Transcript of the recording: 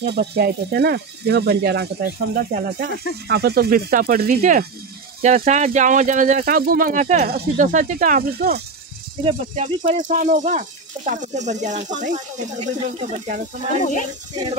ये बच्चे आए थे ना, देखो बंजारा का समझा चला था आप तो विपता पड़ रही थे जरा सा जाओ जरा जरा कहाँ घूमांगा का असी दशा से का आप तो ये बच्चा भी परेशान होगा तो आप बंजारा को तो बच्चा।